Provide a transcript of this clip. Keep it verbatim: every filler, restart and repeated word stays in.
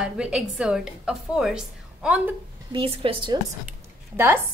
Will exert a force on the, these crystals, thus.